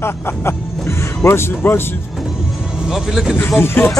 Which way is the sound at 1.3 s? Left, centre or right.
Left.